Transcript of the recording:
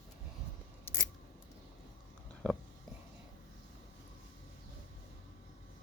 ครับ